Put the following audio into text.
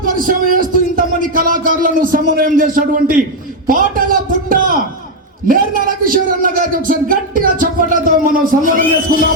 పరిశ్రమ చేస్తూ ఇంతమంది కళాకారులను సమన్వయం చేసినటువంటి పాటల పుట్ట నేర్నాల కిషోర్ అన్న గారికి ఒకసారి గట్టిగా చప్పట్లతో మనం సన్మానం చేసుకుందాం.